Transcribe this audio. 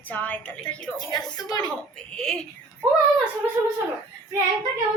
যায় তাহলে কি জিজ্ঞাসা তো করি। হবে? ও মা, শোনো শোনো শোনো, প্র্যাঙ্কটা কেমন?